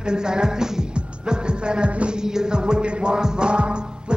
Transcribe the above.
Insanity, Flip insanity is a wicked one's rhyme.